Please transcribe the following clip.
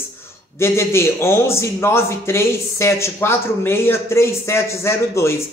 DDD 11 93746 3702.